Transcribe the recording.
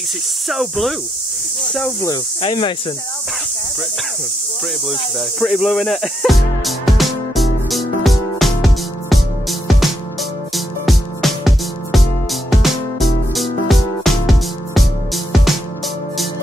It's so blue. So blue. Hey, Mason. Pretty blue today. Pretty blue, innit?